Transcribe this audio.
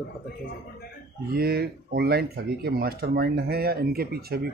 पता किया जाएगा। ये ऑनलाइन ठगी के मास्टरमाइंड हैं या इनके पीछे भी?